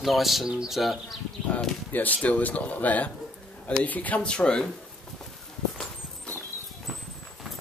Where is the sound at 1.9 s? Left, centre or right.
Left.